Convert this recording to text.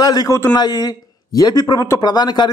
ఎలా లీక్ అవుతున్నాయి? ఏపీ ప్రభుత్వ ప్రధాన